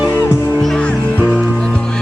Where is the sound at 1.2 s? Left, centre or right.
Centre.